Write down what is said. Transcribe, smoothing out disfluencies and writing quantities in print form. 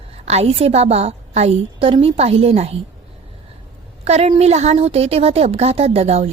आईचे बाबा, आई तर मी पाहिले नाही, कारण मी लहान होते तेव्हा ते अपघातात दगावले.